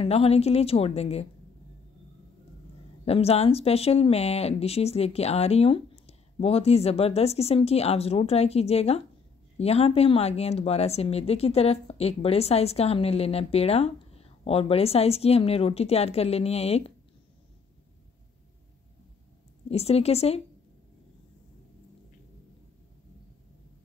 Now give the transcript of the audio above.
ठंडा होने के लिए छोड़ देंगे। रमज़ान स्पेशल मैं डिशेस लेके आ रही हूँ, बहुत ही ज़बरदस्त किस्म की, आप ज़रूर ट्राई कीजिएगा। यहाँ पे हम आ गए हैं दोबारा से मैदे की तरफ। एक बड़े साइज़ का हमने लेना है पेड़ा और बड़े साइज़ की हमने रोटी तैयार कर लेनी है एक, इस तरीके से।